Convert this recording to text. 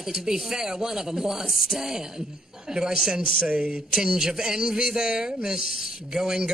To be fair, one of them was Stan. Do I sense a tinge of envy there, Miss Going?